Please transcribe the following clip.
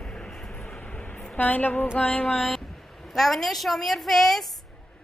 कहाँ लबू, कहाँ वहाँ? Lavanya, show me your face.